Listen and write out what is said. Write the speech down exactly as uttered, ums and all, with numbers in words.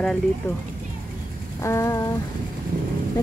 Dito. Ah,